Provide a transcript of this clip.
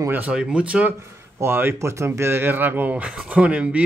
Como ya sabéis mucho, os habéis puesto en pie de guerra con Envigo.